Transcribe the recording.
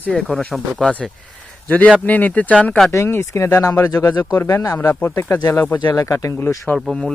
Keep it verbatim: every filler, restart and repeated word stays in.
এখনও সম্পর্ক আছে। যদি আপনি নিতে চান কাটিং, স্ক্রিনে দেওয়া নাম্বারে যোগাযোগ করবেন। আমরা প্রত্যেকটা জেলা উপজেলায় কাটিংগুলো স্বল্প মূল্যে।